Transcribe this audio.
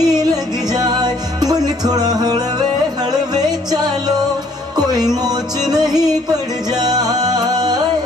लग जाए। बन थोड़ा हळवे हळवे चालो, कोई मोच नहीं पड़ जाए।